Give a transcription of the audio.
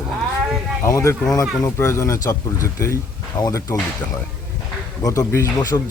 আমাদের কোনো না কোনো প্রয়োজনে চাঁদপুর যেতেই আমাদের টোল দিতে হয়। গত 20 বছর।